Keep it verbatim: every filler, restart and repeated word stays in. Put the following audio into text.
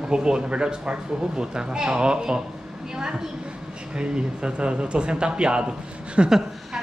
Roubou, na verdade os quartos foi o robô, tá? É, ó, ó. Meu amigo. Fica aí, tá, tá, eu tô sendo tapeado.